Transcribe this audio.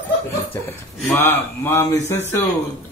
చెప్పండి. మా మిస్సెస్.